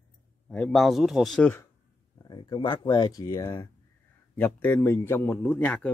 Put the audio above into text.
Đấy, bao rút hồ sơ. Đấy, các bác về chỉ nhập tên mình trong một nút nhạc thôi.